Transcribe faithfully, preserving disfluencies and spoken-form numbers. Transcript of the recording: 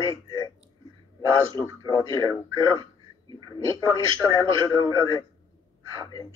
Gde vazduh prodire u krv i tu niko ništa ne može da urade, a